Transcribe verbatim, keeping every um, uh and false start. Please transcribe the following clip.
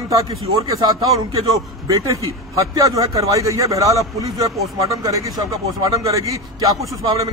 था, किसी और के साथ था और उनके जो बेटे की हत्या जो है करवाई गई है। बहरहाल अब पुलिस जो है पोस्टमार्टम करेगी, शव का पोस्टमार्टम करेगी। क्या कुछ उस मामले में।